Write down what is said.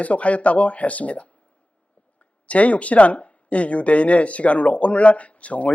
계속하였다고 했습니다. 제6시란 이 유대인의 시간으로 오늘날 정오.